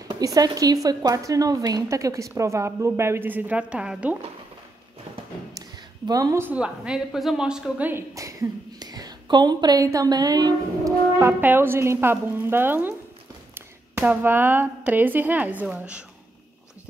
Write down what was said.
Isso aqui foi R$ 4,90 que eu quis provar, blueberry desidratado. Vamos lá, né? Depois eu mostro o que eu ganhei. Comprei também papel de limpar a bunda. Tava R$ 13, eu acho. Foi.